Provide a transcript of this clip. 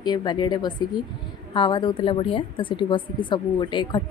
ଟିକେ ବାରିଆଡ଼େ ବସିକି ହାୱା ଦେଉଥିଲା ବଢ଼ିଆ। ତ ସେଠି ବସିକି ସବୁ ଗୋଟେ।